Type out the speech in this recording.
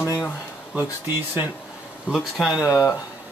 Looks decent. Looks kind of.